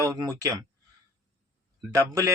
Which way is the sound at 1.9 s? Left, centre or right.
Right.